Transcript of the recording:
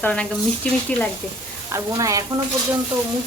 কারণ একদম মিষ্টি মিষ্টি লাগছে। আর বোনা এখনো পর্যন্ত মুখ।